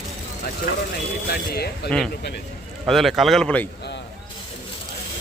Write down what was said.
ఆ చివర ఉన్నాయి ఇట్లాంటివి 15 రూపాయలు. అదేలే, కలగలుపులై.